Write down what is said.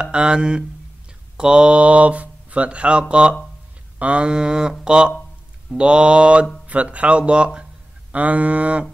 أن، قاف فتحة ق، أن ق، ضاد فتحة ض، أن.